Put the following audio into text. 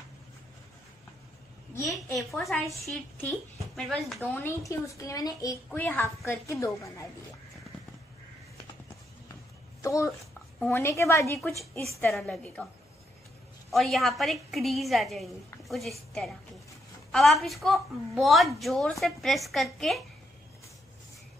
ये A4 size sheet थी, मेरे पास दो नहीं थी, उसके लिए मैंने एक को ही हाफ करके दो बना दिए। तो होने के बाद ये कुछ इस तरह लगेगा और यहाँ पर एक क्रीज आ जाएगी कुछ इस तरह की। अब आप इसको बहुत जोर से प्रेस करके।